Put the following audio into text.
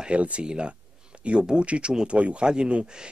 Helcijina. I obući ću mu tvoju haljinu.